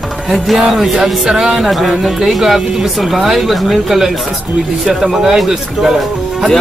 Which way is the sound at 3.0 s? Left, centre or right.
Centre.